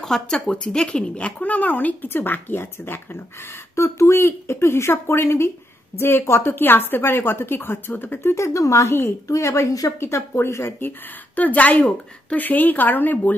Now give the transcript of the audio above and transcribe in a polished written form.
খরচা করছি, দেখে নিবি। এখন আমার অনেক কিছু বাকি আছে দেখানোর, তো তুই একটু হিসাব করে নিবি যে কত কি আসতে পারে, কত কি খরচা হতে পারে। তুই তো একদম মাহির, তুই আবার হিসাব কিতাব করিস আর কি। তো যাই হোক, তো সেই কারণে।